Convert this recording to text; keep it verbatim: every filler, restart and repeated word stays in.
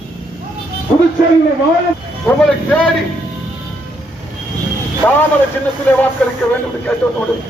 புதுச்சேரியில் வாழும் உங்களை தேடி தாமரை சின்னத்திலே வாக்களிக்க வேண்டும் என்று கேட்டு வந்து.